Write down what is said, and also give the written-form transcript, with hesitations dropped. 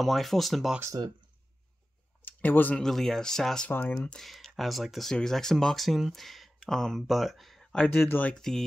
When I first unboxed it, it wasn't really as satisfying as like the Series X unboxing, but I did like the